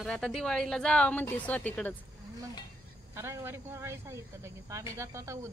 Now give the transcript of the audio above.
आता दिवाळीला जावं म्हणते स्वातीकडच. मग रविवारी मोराळी सांगितलं लगेच आम्ही जातो आता उद्या.